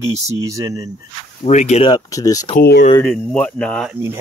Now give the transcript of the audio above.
Season and rig it up to this cord and whatnot, and you'd